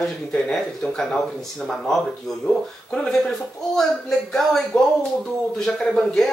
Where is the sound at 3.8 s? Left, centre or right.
Centre.